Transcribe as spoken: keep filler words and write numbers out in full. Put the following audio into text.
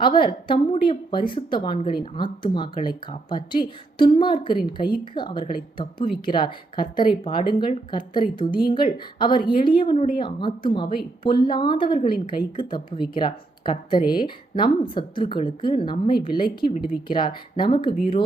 அவர் தம்முடைய பரிசுத்தவான்களின் ஆத்துமாக்களை காப்பாற்றி துன்மார்க்கரின் கைக்கு அவர்களை தப்புவிக்கிறார். கர்த்தரை பாடுங்கள், கர்த்தரை துதியுங்கள். அவர் எளியவனுடைய ஆத்துமாவை பொல்லாதவர்களின் கைக்கு தப்புவிக்கிறார். கர்த்தரே நம் சத்துருக்களுக்கு நம்மை விலக்கி விடுவிக்கிறார். நமக்கு விரோ.